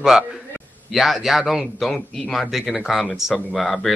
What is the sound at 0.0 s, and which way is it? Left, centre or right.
A man's voice, centre.